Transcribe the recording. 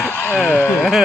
เออ